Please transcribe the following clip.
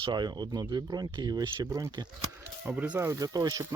Лишаю одну-дві бруньки і вищі бруньки обрізаю для того, щоб